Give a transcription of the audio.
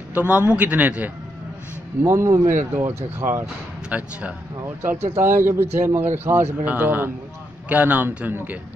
तो मामू कितने थे? मामू मेरे दो थे खास। अच्छा। हाँ, वो चाचे ताए के भी थे मगर खास मेरे दो मामू। क्या नाम थे उनके?